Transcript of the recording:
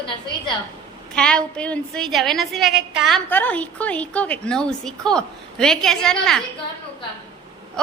સુઈ જાઓ. ખાવું પીવું ને સુઈ જાવ. એના સિવાય કંઈક કામ કરો, શીખો શીખો, કંઈક નવું શીખો વેકેશનમાં. ઘરનું કામ.